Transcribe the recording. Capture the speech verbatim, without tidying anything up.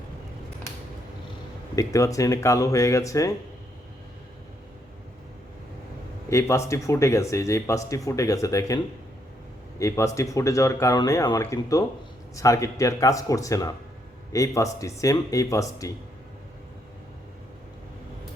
দেখতে পাচ্ছেন এখানে কালো হয়ে গেছে, এই পাশটি ফুটে গেছে, এই যে এই পাশটি ফুটে গেছে দেখেন। এই পাশটি ফুটে যাওয়ার কারণে আমার কিন্তু সার্কিটটি আর কাজ করছে না। এই পাশটি সেম, এই পাশটি।